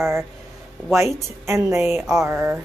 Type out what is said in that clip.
White and they are